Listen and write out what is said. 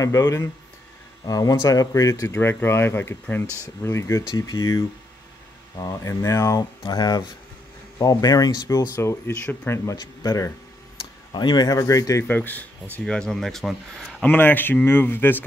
Bowden. Once I upgraded to direct drive, I could print really good TPU. And now I have ball bearing spool, so it should print much better. Anyway, have a great day, folks. I'll see you guys on the next one. I'm gonna actually move this.